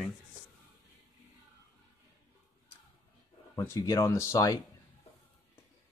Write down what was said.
Once you get on the site,